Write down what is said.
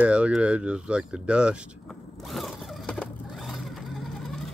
Yeah, look at that, just like the dust.